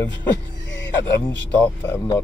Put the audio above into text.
I haven't stopped. I'm not.